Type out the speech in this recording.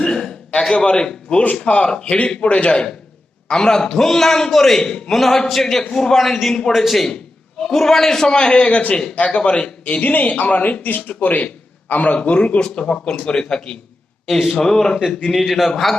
একেবারে গোশ খাওয়ার হেড়িক পড়ে যায়। আমরা ধুমধাম করে মনে হচ্ছে যে কুরবানির দিন পড়েছে, কুরবানির সময় হয়ে গেছে, একেবারে এদিনেই আমরা নির্দিষ্ট করে আমরা গরুর গোশত ভক্ষণ করে থাকি। এই শবে বরাতের দিনে যেন ভাগ্য।